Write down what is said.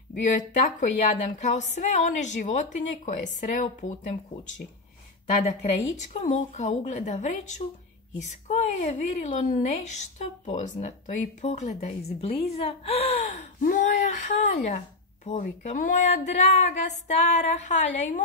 Bio je tako jadan kao sve one životinje koje je sreo putem kući. Tada krajičkom oka ugleda vreću iz koje je virilo nešto poznato i pogleda izbliza. Moja halja, povika, moja draga stara halja i